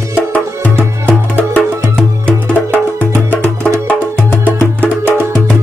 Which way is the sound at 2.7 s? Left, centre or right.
Right.